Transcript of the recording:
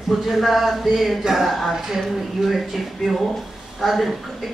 উপজেলাতে যারা আছেন ইউএইচএফপিও, তাদের।